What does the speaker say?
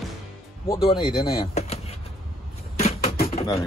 What do I need in here? No.